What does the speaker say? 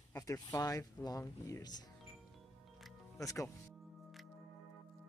After 5 long years. Let's go.